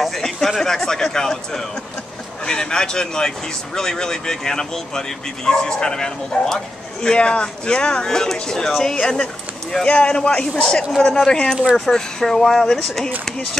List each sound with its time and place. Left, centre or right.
0.5 s speech: centre